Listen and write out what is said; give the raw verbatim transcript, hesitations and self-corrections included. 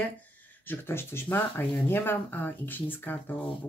Że ktoś coś ma, a ja nie mam, a Iksińska to w